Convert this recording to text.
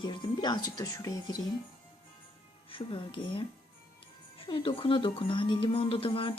Girdim. Birazcık da şuraya gireyim. Şu bölgeye. Şöyle dokuna dokuna, hani limonda da vardı.